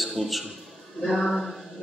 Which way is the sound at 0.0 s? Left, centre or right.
Centre.